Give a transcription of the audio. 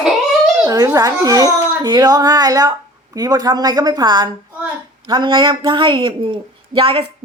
เออสงสารผีผีร้องไห้แล้ว ผีบอกทำไงก็ไม่ผ่าน โอ้ย ทำยังไงก็ให้ ยายก็